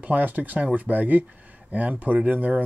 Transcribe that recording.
Plastic sandwich baggie and put it in there.